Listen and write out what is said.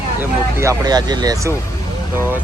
એ મૂર્તિ આપણે આજે લેશું. તો.